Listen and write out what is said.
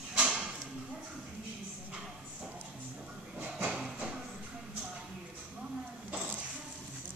That's what patients say about the staff at Azoca Radiology. For over 25 years, Long Island has trusted.